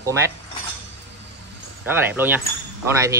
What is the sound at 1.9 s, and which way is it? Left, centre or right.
Speech, centre.